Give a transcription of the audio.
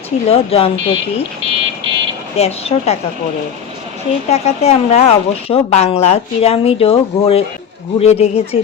ছিল জনপ্রতি 150 টাকা করে। সেই টাকাতে আমরা অবশ্য বাংলার পিরামিডও ঘুরে ঘুরে দেখেছি।